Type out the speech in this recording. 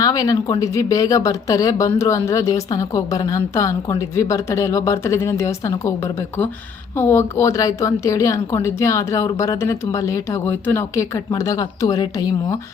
ನಾವೇನು ಅಂದ್ಕೊಂಡಿದ್ವಿ, ಬೇಗ ಬರ್ತಾರೆ, ಬಂದರು ಅಂದರೆ ದೇವಸ್ಥಾನಕ್ಕೆ ಹೋಗಿ ಬರೋಣ ಅಂತ ಅಂದ್ಕೊಂಡಿದ್ವಿ. ಬರ್ತಡೇ ಅಲ್ವಾ, ಬರ್ತಡೇ ದಿನ ದೇವಸ್ಥಾನಕ್ಕೆ ಹೋಗಿ ಬರಬೇಕು, ಹೋದ್ರಾಯ್ತು ಅಂತೇಳಿ ಅಂದ್ಕೊಂಡಿದ್ವಿ. ಆದರೆ ಅವ್ರು ಬರೋದೇ ತುಂಬ ಲೇಟ್ ಆಗೋಯ್ತು. ನಾವು ಕೇಕ್ ಕಟ್ ಮಾಡಿದಾಗ 10:30 ಟೈಮು.